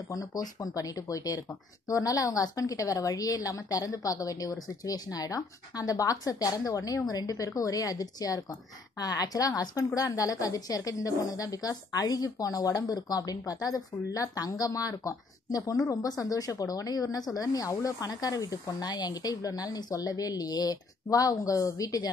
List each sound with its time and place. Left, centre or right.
0.1 s speech: left